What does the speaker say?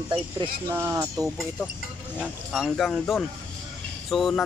33 na tubo ito. Ayan, hanggang doon. So